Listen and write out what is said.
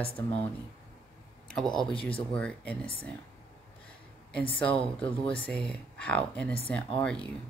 Testimony. I will always use the word innocent. And so the Lord said, how innocent are you?